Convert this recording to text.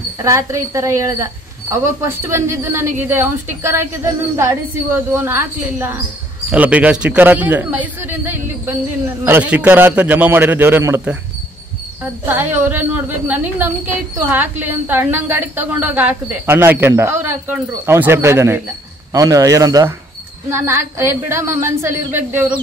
ರಾತ್ರಿ ಈ ತರ ಹೇಳ್ದ. ಅವ ಫಸ್ಟ್ ಬಂದಿದ್ದು ನನಗಿದೆ, ಅವ್ನು ಸ್ಟಿಕ್ಕರ್ ಹಾಕಿದ್ರೆ ನನ್ ಗಾಡಿ ಸಿಗೋದು, ಅವ್ನು ಹಾಕ್ಲಿಲ್ಲ. ಅಲ್ಲ, ಈಗ ಸ್ಟಿಕ್ಕರ್ ಹಾಕಿ ಮೈಸೂರಿಂದ ಇಲ್ಲಿಗೆ ಬಂದಿನಿ. ಅಲ್ಲ, ಸ್ಟಿಕ್ಕರ್ ಹಾಕಿ ಜಮಾ ಮಾಡಿದ್ರೆ ದೇವ್ರೇನ್ ಮಾಡುತ್ತೆ? ಅದ್ ತಾಯಿ ಅವರೇ ನೋಡ್ಬೇಕು. ನನಗ್ ನಂಬಿಕೆ ಇತ್ತು ಹಾಕ್ಲಿ ಅಂತ. ಅಣ್ಣನ್ ಗಾಡಿಗೆ ತಗೊಂಡೋಗಿ ಹಾಕ್ದೆ. ಅಣ್ಣ ಹಾಕ್ಯಂಡ, ಅವ್ರು ಹಾಕೊಂಡ್ರು. ಅವ್ನು ಸೇಫ್ ಇದ್ದಾನೆ. ಅವನು ಏನಂದ? ನಾನು ಬಿಡಮ್ಮ, ಮನ್ಸಲ್ಲಿ ಇರ್ಬೇಕು ದೇವ್ರು.